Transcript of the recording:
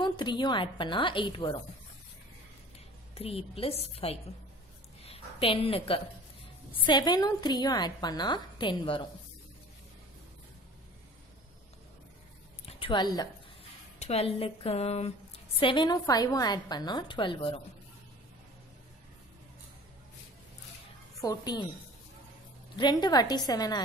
3யும் add பண்ணால் 8 வரும். 3 + 5 10க்கு 7உம் 3யும் add பண்ணால் 10 வரும். 12 12க்கு 7உம் 5உம் ஆட் பண்ணால் 12 வரும். 14 ரெண்டு வாட்டி 7.